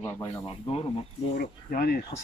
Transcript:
Var Bayram abi, doğru mu? Doğru. Yani.